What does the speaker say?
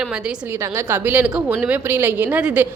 மாதிரி சொல்லிடுறாங்க. கபிலனுக்கு ஒண்ணுமே புரியல, என்னது இது?